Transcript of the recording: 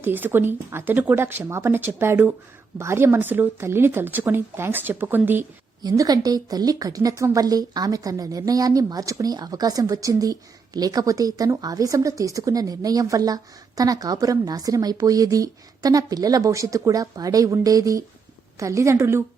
తీసుకుని అతను కూడా క్షమాపణ చెప్పాడు. భార్య మనసులో తల్లిని తలుచుకుని thanks చెప్పుకుంది. ఎందుకంటే తల్లి కఠినత్వం వల్లే ఆమె తన నిర్ణయాన్ని మార్చుకునే అవకాశం వచ్చింది. లేకపోతే తను ఆవేశంలో తీసుకున్న నిర్ణయం వల్ల తన కాపురం నాశనమైపోయేది. తన పిల్లల భవిష్యత్తు కూడా పాడై ఉండేది. తల్లిదండ్రులు.